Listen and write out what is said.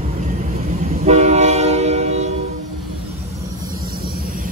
(no speech)